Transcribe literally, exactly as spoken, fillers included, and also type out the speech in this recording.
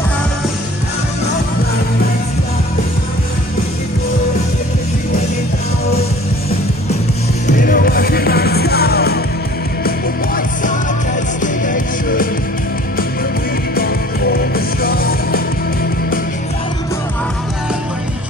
In a working man's town, what's our destination? When we don't call the show.